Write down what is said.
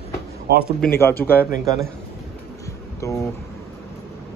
Outfit भी निकाल चुका है प्रियंका ने। तो।